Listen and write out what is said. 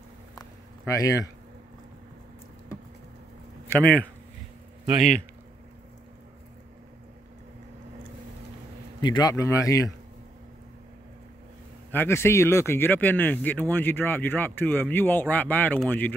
Right here. Come here. Right here. You dropped them right here. I can see you looking. Get up in there. Get the ones you dropped. You dropped two of them. You walk right by the ones you dropped.